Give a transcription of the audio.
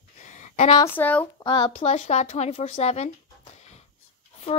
And also, Plush got 24/7. For